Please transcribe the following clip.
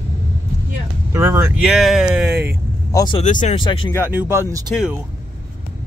Yeah. The river, yay! Also, this intersection got new buttons too.